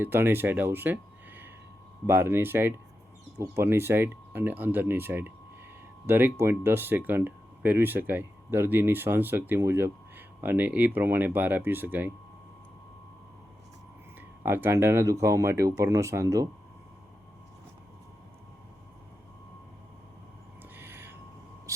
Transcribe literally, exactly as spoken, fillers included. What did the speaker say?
ત્રણેય સાઈડ આવશે, બહારની સાઈડ, ઉપરની સાઈડ અને અંદરની સાઈડ. દરેક પોઈન્ટ દસ સેકન્ડ ફેરવી શકાય દર્દીની સહનશક્તિ મુજબ અને એ પ્રમાણે ભાર આપી શકાય. આ કાંડાના દુખાવા માટે ઉપરનો સાંધો.